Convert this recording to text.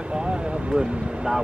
Có vườn đào.